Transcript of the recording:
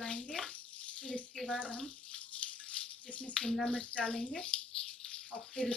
आएंगे। फिर इसके बाद हम इसमें शिमला मिर्च डालेंगे और फिर।